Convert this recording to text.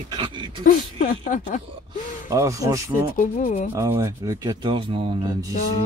Cru tout de suite. Ah, franchement. C'est trop beau. Hein. Ah ouais, le 14, non, on a un 18.